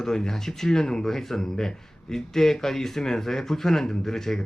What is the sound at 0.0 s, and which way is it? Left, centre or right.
Speech, centre.